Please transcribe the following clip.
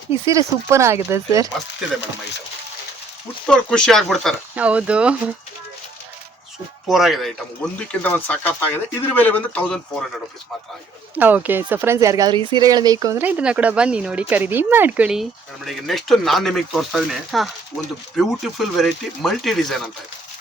ಈ ಸೀರೆ ಸೂಪರ್ ಆಗಿದೆ ಸರ್. ಮಸ್ತ್ ಇದೆ ಮೇಡಮ್ ಐಟಮ್. ಉಟ್ಟೋರು ಖುಷಿ ಆಗ್ಬಿಡ್ತಾರೆ. ಸೂಪರ್ ಆಗಿದೆ ಐಟಮ್, ಒಂದಕ್ಕಿಂತ ಒಂದು ಸಖತ್ತಾಗಿದೆ. ಇದ್ರ ಬೆಲೆ ಬಂದು ₹1400 ಮಾತ್ರ ಆಗಿದೆ. Okay, so friends, ಯಾರಿಗಾದ್ರೂ ಈ ಸೀರೆಗಳು ಬೇಕು ಅಂದ್ರೆ ಇದನ್ನ ಕೂಡ ಬನ್ನಿ ನೋಡಿ, ಖರೀದಿ ಮಾಡ್ಕೊಳ್ಳಿ. ಮೇಡಮ್, ಈಗ ನೆಕ್ಸ್ಟ್ ನಾನು ನಿಮಗೆ ತೋರಿಸ್ತಾ ಇದೀನಿ ಒಂದು beautiful variety, multi design ಅಂತ ಇದೆ.